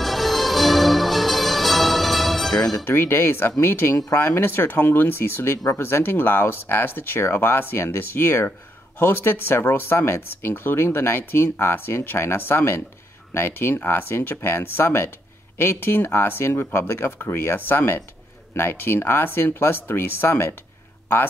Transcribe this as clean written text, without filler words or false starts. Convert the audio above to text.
During the 3 days of meeting, Prime Minister Thongloun Sisoulith, representing Laos as the chair of ASEAN this year, hosted several summits, including the 19th ASEAN-China Summit, 19th ASEAN-Japan Summit, 18th ASEAN Republic of Korea Summit, 19th ASEAN Plus 3 Summit,